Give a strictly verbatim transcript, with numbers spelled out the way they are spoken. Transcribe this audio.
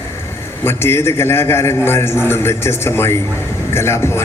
മറ്റേത് കലാകാരന്മാരിൽ നിന്നും വ്യത്യസ്തമായി കലാഭവൻ.